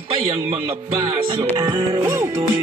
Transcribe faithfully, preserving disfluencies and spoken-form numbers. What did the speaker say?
Ang mga baso. Araw na to'y.